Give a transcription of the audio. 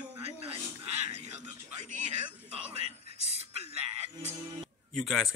My, my, my, how the mighty have fallen. Splat! You guys.